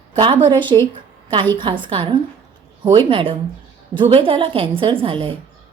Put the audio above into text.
का बरं शेख, काही खास कारण? होय मॅडम, झुबेदाला कॅन्सर झालंय.